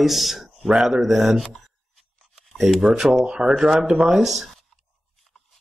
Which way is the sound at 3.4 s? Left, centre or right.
Centre.